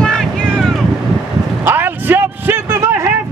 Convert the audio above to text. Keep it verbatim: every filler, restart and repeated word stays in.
I'll jump ship if I have.